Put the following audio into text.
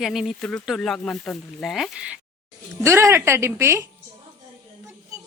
ಯಾನಿನಿ ತುಳುಟು ವ್ಲಾಗ್ ಮಂತೊಂದುಲ್ಲೆ. ದೂರ ಹೊರಟ ಡಿಂಪಿ.